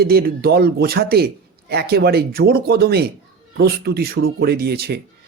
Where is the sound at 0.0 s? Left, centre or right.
Right.